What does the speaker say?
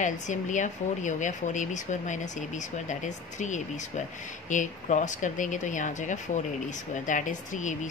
LCM लिया 4, ये हो गया 4ab square minus ab square, that is 3ab square। ये क्रॉस कर देंगे तो यहाँ आ जाएगा 4ad square, that is 3ab।